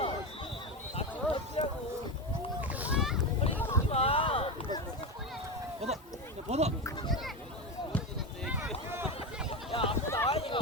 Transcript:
벗어! 벗어! 야, 앞으로 나와야지.